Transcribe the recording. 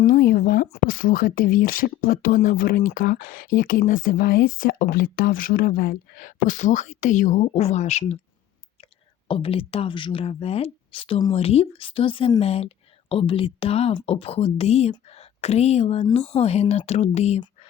Пропоную вам послухати віршик Платона Воронька, який називається «Облітав журавель». Послухайте його уважно. Облітав журавель сто морів, сто земель, облітав, обходив, крила, ноги натрудив.